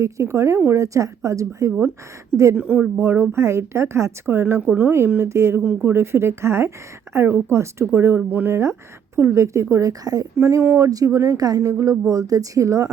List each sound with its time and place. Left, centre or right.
0.0 s a woman's voice: right
2.6 s speech: right
3.0 s a woman's voice: right
4.6 s a woman's voice: centre
9.1 s a woman's voice: right
10.3 s speech: right